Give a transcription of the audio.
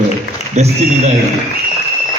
Destiny தான் இருக்கு.